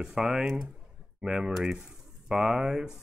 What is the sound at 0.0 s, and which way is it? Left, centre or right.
Speech, centre.